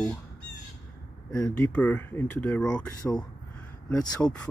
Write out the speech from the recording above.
Deeper into the rock. So let's hope.